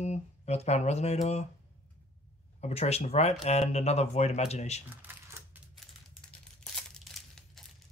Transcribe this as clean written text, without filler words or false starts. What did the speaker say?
Earthbound Resonator, Arbitration of Right, and another Void Imagination.